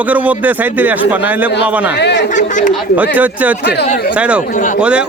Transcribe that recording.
চোখের উপর দিয়ে সাইড দিয়ে আসবা, নাহলে পাবা না। হচ্ছে হচ্ছে হচ্ছে, সাইড ওদের।